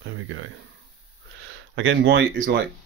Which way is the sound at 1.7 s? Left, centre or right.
Right.